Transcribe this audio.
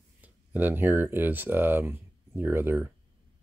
And then here is your other